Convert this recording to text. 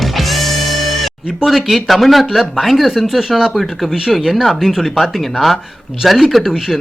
இப்போதைக்கு தமிழ்நாட்டுல பயங்கர சென்சேஷனலா போயிட்டு இருக்க விஷயம் என்ன அப்படின்னு சொல்லி பாத்தீங்கன்னா ஜல்லிக்கட்டு விஷயம்.